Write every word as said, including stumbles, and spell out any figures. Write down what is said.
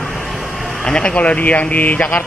Hanya kan kalau di yang di Jakarta.